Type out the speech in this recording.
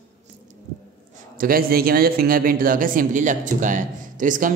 तो गाइस देखिए मेरा जो फिंगरप्रिंट लॉक है सिंपली लग चुका है। तो इसको हम